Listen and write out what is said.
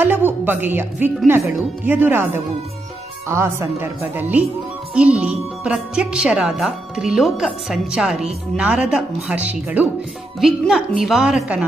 ಹಲವು ಬಗೆಯ ವಿಘ್ನಗಳು ಎದುರಾದವು. ಆ ಸಂದರ್ಭದಲ್ಲಿ ಇಲ್ಲಿ ಪ್ರತ್ಯಕ್ಷರಾದ ತ್ರಿಲೋಕ ಸಂಚಾರಿ ನಾರದ ಮಹರ್ಷಿಗಳು ವಿಘ್ನ ನಿವಾರಕನ.